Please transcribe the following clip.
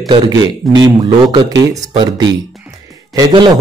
ತರ್ಗೆ ನೀಮ್ ಲೋಕಕ್ಕೆ ಸ್ಪರ್ಧಿ. ಹೆಗಲ.